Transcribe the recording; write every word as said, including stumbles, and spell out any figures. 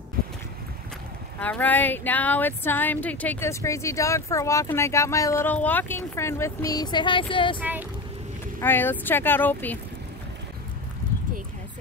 All right, now it's time to take this crazy dog for a walk, and I got my little walking friend with me. Say hi, sis. Hi. All right, let's check out Opie.